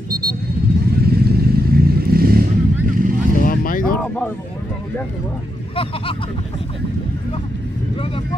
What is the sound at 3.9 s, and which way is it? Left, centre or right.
Speech, centre.